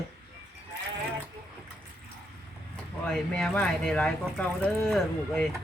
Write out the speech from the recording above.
ขอให้แม่มาให้ได้หลายกว่าเก่าเด้อลูกเอ้ย